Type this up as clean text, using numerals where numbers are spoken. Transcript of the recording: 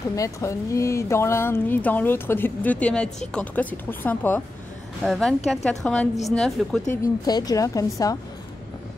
Peut mettre ni dans l'un ni dans l'autre des deux thématiques. En tout cas, c'est trop sympa. 24,99 le côté vintage là, comme ça.